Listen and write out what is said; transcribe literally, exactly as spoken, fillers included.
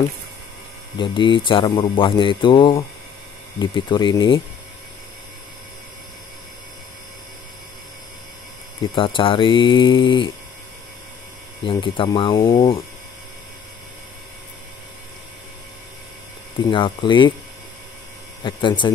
Jadi cara merubahnya itu di fitur ini, kita cari yang kita mau, tinggal klik extension.